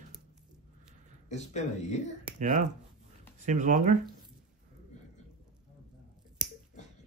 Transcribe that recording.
It's been a year? Yeah. Seems longer?